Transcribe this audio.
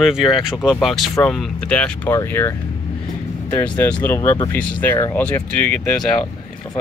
Remove your actual glove box from the dash part here. There's those little rubber pieces there. All you have to do to get those out, if